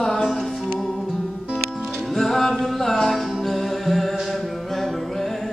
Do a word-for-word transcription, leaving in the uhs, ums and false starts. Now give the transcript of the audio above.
Like a fool. I love you like you never ever.